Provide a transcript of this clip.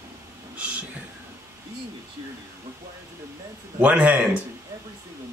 Shit. One hand.